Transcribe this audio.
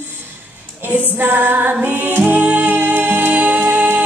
It's not me.